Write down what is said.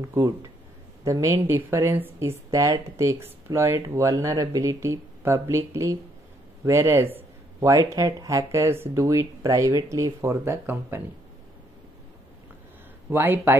Good. The main difference is that they exploit vulnerability publicly, whereas whitehat hackers do it privately for the company. Why